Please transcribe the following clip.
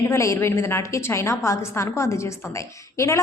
2028 నాటికి చైనా పాకిస్తాన్కు అందజేస్తుంది. ఈ నెల